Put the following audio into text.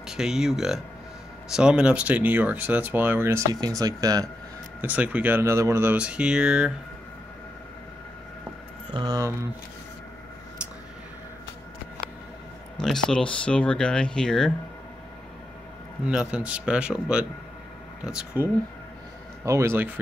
Cayuga. So I'm in upstate New York, so that's why we're going to see things like that. Looks like we got another one of those here. Nice little silver guy here. Nothing special, but that's cool. Always like free.